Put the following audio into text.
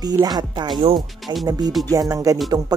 Di lahat tayo ay nabibigyan ng ganitong.